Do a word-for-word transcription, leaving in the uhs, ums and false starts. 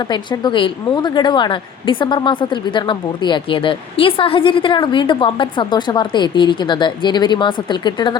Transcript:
Pension തുകയിൽ മൂന്ന് ഗഡുവാണ് December മാസത്തിൽ വിതരണം പൂർത്തിയാക്കിയത്. ഈ സാഹചര്യത്തിലാണ് വീണ്ടും വമ്പൻ സന്തോഷ വാർത്ത എത്തിയിരിക്കുന്നത്. ജനുവരി മാസത്തിൽ കെട്ടിട.